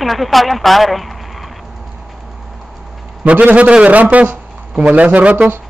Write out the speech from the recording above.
Si no, sí está bien padre. ¿No tienes otra de rampas? Como la de hace ratos.